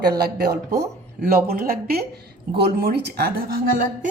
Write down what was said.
লাগবে অল্প, লবণ লাগবে, গোলমরিচ আধা ভাঙা লাগবে।